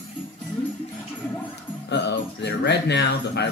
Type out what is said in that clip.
Uh-oh, they're red now. The